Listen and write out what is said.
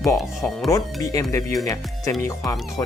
เบาะของรถ BMW เนี่ยจะมีความทน